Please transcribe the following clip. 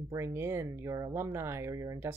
Bring in your alumni or your industrial.